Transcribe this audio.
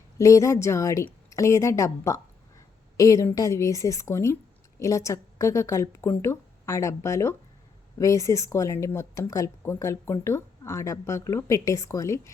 లేదా జాడి లేదా డబ్బా ఏది ఉంటే అది వేసేసుకొని ఇలా చక్కగా కలుపుకుంటూ ఆ డబ్బాలో వేసేసుకోవాలండి. మొత్తం కలుపుకుంటూ ఆ డబ్బాలో పెట్టేసుకోవాలి.